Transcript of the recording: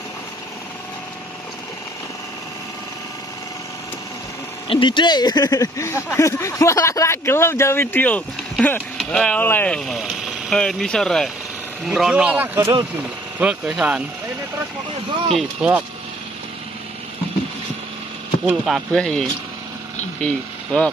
Endi Dek? Malah ra gelem jawab video. Oleh. Nisor rek. Mrono. Bok wisan. Ini terus pokoknya, Iki bok. Full kabeh iki. Iki bok.